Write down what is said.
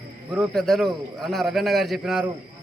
గురువు పెద్దలు అన్న రవీణ గారు చెప్పినారు.